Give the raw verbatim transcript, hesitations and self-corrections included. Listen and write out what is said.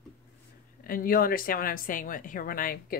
And you'll understand what I'm saying here when I get